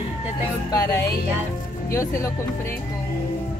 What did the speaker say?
Ya tengo para ella. Yo se lo compré con